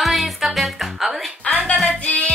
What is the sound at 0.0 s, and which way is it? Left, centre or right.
Music, centre.